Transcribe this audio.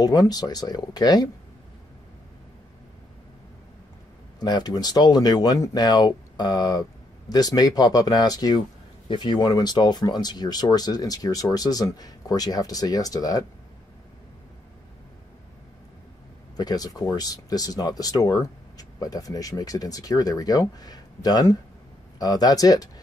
Old one, so I say OK. And I have to install the new one. Now, this may pop up and ask you if you want to install from insecure sources, and of course you have to say yes to that. Because of course this is not the store, which by definition makes it insecure. There we go. Done. That's it.